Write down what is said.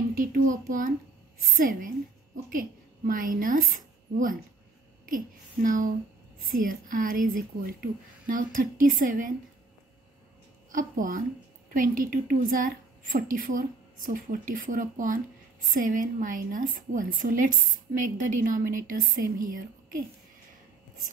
22 upon 7, okay, minus 1. Okay, now see here r is equal to, now 37 upon 22 twos are 44, so 44 upon 7 minus 1. So let's make the denominator same here. Okay, so